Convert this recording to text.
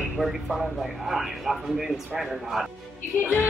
Where before I was like, I don't even know if I'm doing this right or not. You can do